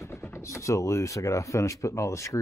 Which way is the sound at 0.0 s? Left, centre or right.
Left.